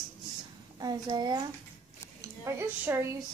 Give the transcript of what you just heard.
Isaiah. Are you sure you